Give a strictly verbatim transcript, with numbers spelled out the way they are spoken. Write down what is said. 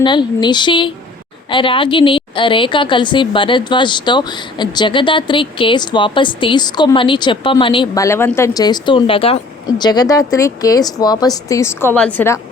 నిషి, రాగిని, రేఖ కలిసి భరద్వాజ్తో జగదాత్రి కేసు వాపస్ తీసుకోమని చెప్పమని బలవంతం చేస్తూ ఉండగా, జగదాత్రి కేసు వాపస్ తీసుకోవాల్సిన.